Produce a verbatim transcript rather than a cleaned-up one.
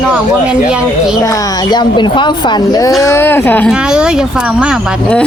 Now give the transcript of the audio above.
น้องบ่แม่นเรื่องจริง ค่ะย้ำเป็นความฝันเด้อค่ะ ยาเอ้ยอย่าฟังมาบัดนี้